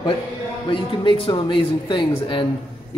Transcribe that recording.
But you can make some amazing things, and